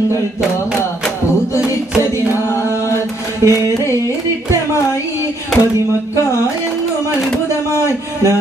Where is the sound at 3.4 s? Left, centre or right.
Right.